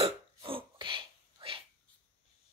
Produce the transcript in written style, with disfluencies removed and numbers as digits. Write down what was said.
Okay.